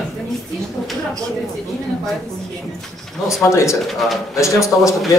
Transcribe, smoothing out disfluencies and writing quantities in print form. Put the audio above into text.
Донести, что вы работаете именно по этой схеме. Ну, смотрите, начнем с того, что клиент